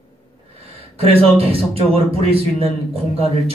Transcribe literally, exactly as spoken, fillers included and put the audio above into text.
그래서 계속적으로 뿌릴 수 있는 공간을.